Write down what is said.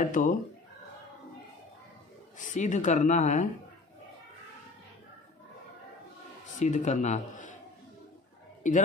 तो सिद्ध करना है, सिद्ध करना। इधर।